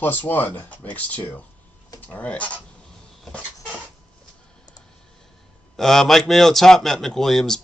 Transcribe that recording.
Plus 1 makes 2. All right. Mike Mayo top, Matt McWilliams